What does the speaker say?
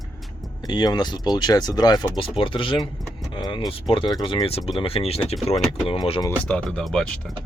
Є у нас тут, виходить, драйв або спорт режим. Ну, спорт, я так розумію, це буде механічний тіптронік, коли ми можемо листати, да, бачите.